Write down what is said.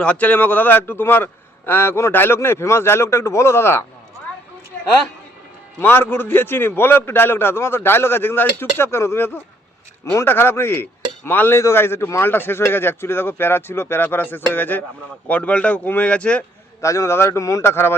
হাত চালিয়ে মাখো। দাদা একটু তোমার কোনো ডায়লগ নেই? ফেমাস ডায়লগটা একটু বলো দাদা। হ্যাঁ, মার গুড় দিয়ে চিনি, বলো একটু ডায়লগটা। তোমার তো ডায়লগ আছে, কিন্তু আজ চুপচাপ কেন তুমি? এত মনটা খারাপ নাকি? মাল নেই তো গাইস, একটু মালটা শেষ হয়ে গেছে অ্যাকচুয়ালি। দেখো প্যারা ছিল, প্যারা প্যারা শেষ হয়ে গেছে, কটবেলটাও কমে গেছে, তাই জন্য দাদার একটু মনটা খারাপ।